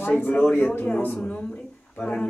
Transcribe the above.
Y gloria de tu nombre, para